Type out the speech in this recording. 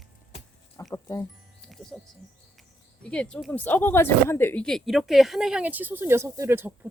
아깝다. 어쩔 수 없지. 이게 조금 썩어가지고 한데 이게 이렇게 하늘 향해 치솟은 녀석들을.